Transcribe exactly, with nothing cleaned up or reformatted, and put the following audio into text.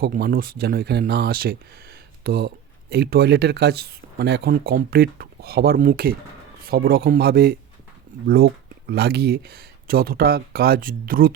মানুষ যেন এখানে না আসে। তো এই টয়লেটের কাজ মানে এখন কমপ্লিট হবার মুখে, সব রকমভাবে লোক লাগিয়ে যতটা কাজ দ্রুত।